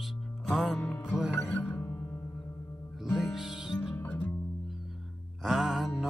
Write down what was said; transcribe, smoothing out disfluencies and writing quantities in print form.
Unclear. At least I know.